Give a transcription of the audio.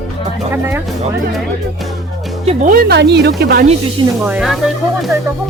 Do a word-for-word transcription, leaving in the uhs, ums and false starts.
괜찮나요? 이게 뭘 많이 이렇게 많이 주시는 거예요? 아, 저희 보건소에서.